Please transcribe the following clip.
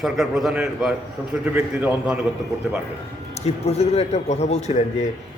সরকার প্রধানের বা সংশ্লিষ্ট ব্যক্তিদের অন্ধ আনুগত্য করতে পারবে না। চিফ প্রসিকিউটর একটা কথা বলছিলেন যে